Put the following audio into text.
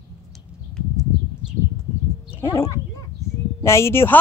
Now you do